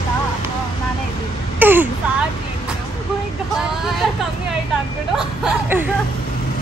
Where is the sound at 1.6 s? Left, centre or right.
Centre.